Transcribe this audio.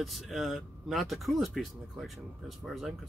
It's not the coolest piece in the collection, as far as I'm concerned.